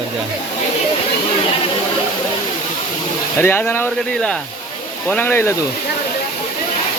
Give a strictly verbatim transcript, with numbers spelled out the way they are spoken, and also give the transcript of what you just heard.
अरे, या जनावर कधी इला? कोणाकडे येला तू?